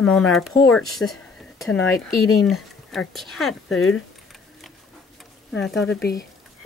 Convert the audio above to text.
I'm on our porch tonight eating our cat food. And I thought it'd be